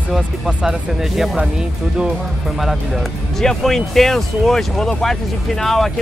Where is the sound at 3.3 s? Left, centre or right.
Centre.